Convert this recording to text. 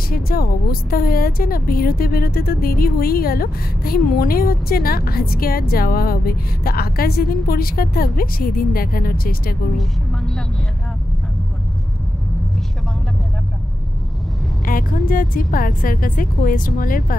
যা অবস্থা হয়ে আছে না, বেরোতে বেরোতে তো দেরি হয়েই গেল, তাই মনে হচ্ছে না আজকে আর যাওয়া হবে। তো আকাশ যেদিন পরিষ্কার থাকবে সেদিন দেখানোর চেষ্টা করব। বিশ্ব বাংলা মেলা প্রাঙ্গণ, বিশ্ব বাংলা মেলা প্রাঙ্গণ। এখন যাচ্ছি পার্ক সার্কাসে কোয়েস্ট মলের।